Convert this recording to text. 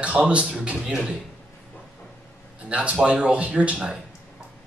Comes through community. And that's why you're all here tonight.